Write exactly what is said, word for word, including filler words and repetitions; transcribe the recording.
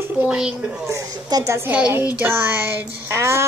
Boing. That does hurt. Okay, you died. Ah.